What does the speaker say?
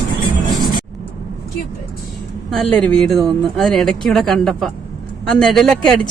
നല്ലൊരു വീട് തോന്നുന്നു. അതിനിടയ്ക്കൂടെ കണ്ടപ്പോ ആ നിഴലൊക്കെ അടിച്ച്.